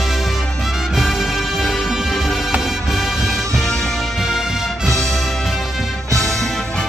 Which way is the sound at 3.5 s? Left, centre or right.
Centre.